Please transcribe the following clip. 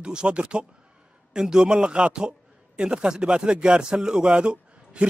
Soo dirto in dooman la qaato, in dadkaas dhibaatada gaarsan la ogaado.